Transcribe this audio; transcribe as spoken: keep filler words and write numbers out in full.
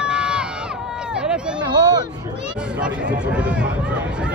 Eres el mejor.